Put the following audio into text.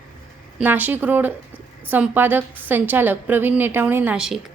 Nashik road. संपादक संचालक प्रवीण नेटावणे, नाशिक.